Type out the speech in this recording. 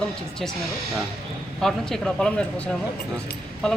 చేసినారు. వాటి నుంచి ఇక్కడ పొలం నేర్చుకొచ్చినాము. పొలం.